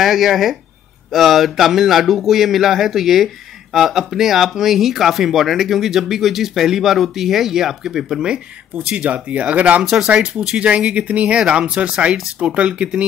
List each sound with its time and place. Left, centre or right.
0.0 s speech: centre
8.7 s speech: right
9.8 s speech: centre